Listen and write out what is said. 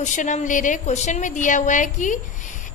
Question हम ले रहे हैं। क्वेश्चन में दिया हुआ है कि